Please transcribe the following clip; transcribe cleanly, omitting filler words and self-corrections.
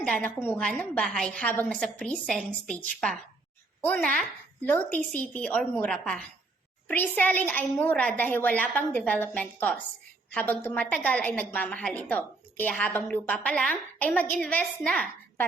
Na kumuha ng bahay habang nasa pre-selling stage pa. Una, low TCP or mura pa. Pre-selling ay mura dahil wala pang development cost. Habang tumatagal ay nagmamahal ito. Kaya habang lupa pa lang ay mag-invest na.